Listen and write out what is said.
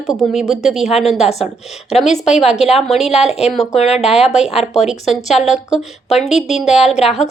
ભૂમિ બુદ્ધ વિહાર, નંદાસણ. રમેશભાઈ વાઘેલા, મણિલાલ એમ Makwana, Dayabhai R Parikh, સંચાલક, પંડિત દીનદયાલ ગ્રાહક.